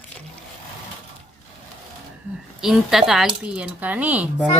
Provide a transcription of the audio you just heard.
ఇంత తాగిపియ్యను కానీ.